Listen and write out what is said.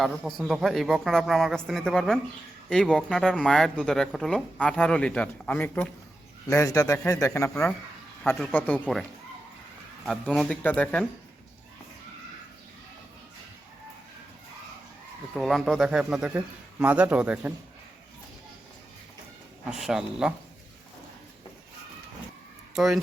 কারোর পছন্দ হয় এই বকনাটা আপনারা আমার কাছ থেকে নিতে পারবেন। এই বকনাটার মায়ের দুধের রেকর্ড হলো 18 লিটার। আমি একটু লেজটা দেখাই, দেখেন আপনারা হাঁটুর কত উপরে, আর দোনো দিকটা দেখেন, একটু ওলানটাও দেখাই আপনাদেরকে, মাজাটাও দেখেন, মাশাআল্লাহ। তো।